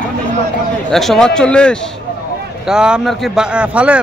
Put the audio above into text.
145। তা আপনার কি ফালের?